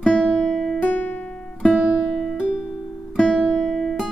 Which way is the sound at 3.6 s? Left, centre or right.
Centre.